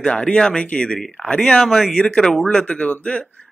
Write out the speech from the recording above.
இது அறியாமைக்கு எதிரி. அறியாம இருக்கிற உள்ளத்துக்கு வந்து